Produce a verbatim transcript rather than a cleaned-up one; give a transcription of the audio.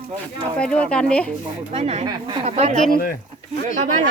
เอาไปด้วยกันดิ ไปไหน ไปกิน กลับบ้านเหรอ?